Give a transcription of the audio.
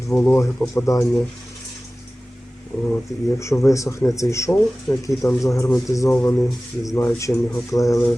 Вологи попадання. От, і якщо висохне цей шов, який там загерметизований, не знаю, чим його клеїли.